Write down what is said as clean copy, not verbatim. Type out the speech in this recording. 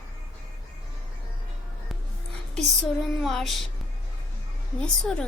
Bir sorun var. Ne sorun?